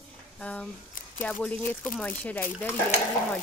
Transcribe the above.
क्या बोलेंगे इसको, मॉइस्चराइज़र। ये।